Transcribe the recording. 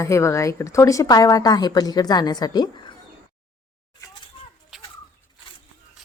हे बघा, इकडे थोडीशी पायवाट आहे पलीकडे जाण्यासाठी.